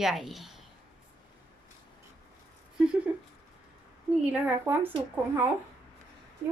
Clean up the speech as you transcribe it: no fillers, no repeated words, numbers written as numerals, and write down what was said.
หญ่ นี่แหละค่ะ ความสุขของเฮา